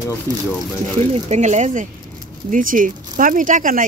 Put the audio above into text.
Mio figlio bengalese. Bengalese. Dici, ভাবি টাকা নাই।